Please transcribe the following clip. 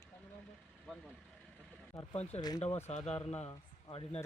సర్పంచ్ రెండవ సాధారణ ఆర్డినరీ.